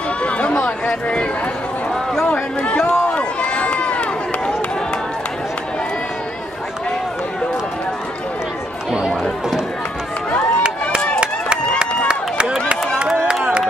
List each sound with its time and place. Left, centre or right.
0.2 s run: left
2.3 s run: left
11.1 s a sound: right
13.3 s crowd: right